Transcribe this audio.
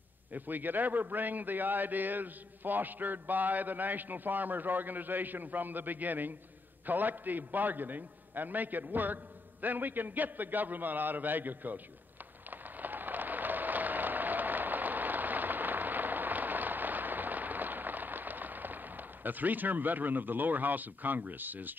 If we could ever bring the ideas fostered by the National Farmers Organization from the beginning, collective bargaining, and make it work, then we can get the government out of agriculture. A three-term veteran of the lower house of Congress is